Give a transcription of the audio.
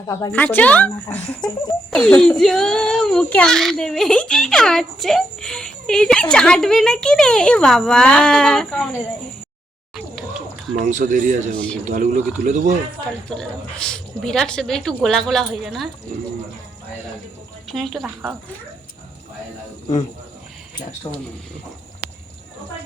আচ্ছা, এই যে মুখে আঙুল দেবে, এই যে খাচ্ছে, এই যে চাটবে নাকি রে, এ বাবা। মাংস দেরি আছে এখন, কিন্তু আলুগুলো কি তুলে দেবো? তাহলে তুলে দাও। বিরাট সে একটু গোলা গোলা হয়ে যায় না? তুমি একটু দেখাও। হুম। ফ্ল্যাশটা বন্ধ করো।